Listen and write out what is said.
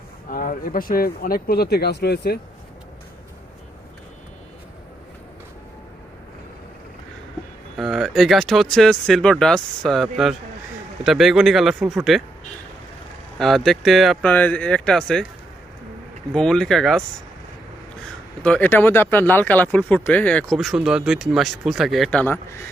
আর এপাশে অনেক প্রজাতির গাছ রয়েছে। এই গাছটা হচ্ছে সিলভার ডাস, আপনার এটা বেগুনি কালার ফুল ফুটে। দেখতে আপনার একটা আছে বমল্লিকা গাছ। তো এটার মধ্যে আপনার লাল কালার ফুল ফুটবে, খুবই সুন্দর, 2-3 মাস ফুল থাকে টানা।